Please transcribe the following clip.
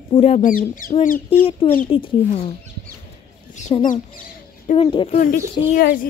पूरा बन 20 या 23, हाँ है ना, 20 या 23 इयर्स।